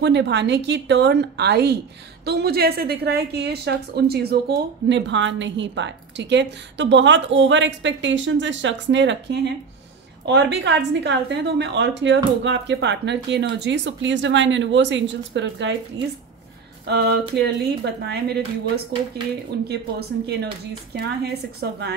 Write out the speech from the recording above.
को निभाने की टर्न आई तो मुझे ऐसे दिख रहा है कि ये शख्स उन चीज़ों को निभा नहीं पाए, ठीक है। तो बहुत ओवर एक्सपेक्टेशंस इस शख्स ने रखे हैं। और भी कार्ड्स निकालते हैं तो हमें और क्लियर होगा आपके पार्टनर की energy. So please divine universe, angel, spirit guide, please clearly बताएं मेरे व्यूअर्स को कि उनके पर्सन की एनर्जीज क्या है। Six of